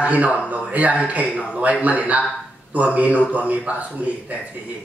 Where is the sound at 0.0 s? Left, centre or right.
Right.